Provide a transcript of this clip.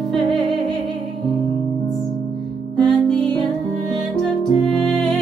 Fades at the end of days.